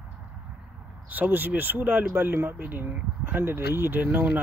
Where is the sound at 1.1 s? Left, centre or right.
Right.